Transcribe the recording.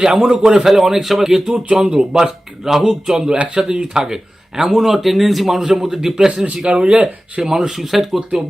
এমনও করে ফেলে অনেক সময় কেতুর চন্দ্র বা রাহুর চন্দ্র একসাথে যদি থাকে, এমনও টেন্ডেন্সি মানুষের মধ্যে ডিপ্রেশনের শিকার হয়ে যায়, সে মানুষ সুইসাইড করতে।